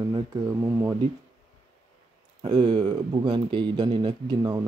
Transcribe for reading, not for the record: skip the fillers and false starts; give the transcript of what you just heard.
Nag moom moo di Bougane Gueye Dany nag ginnaaw.